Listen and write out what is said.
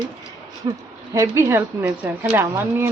Heavy help nature, খালি আমার নিয়ে।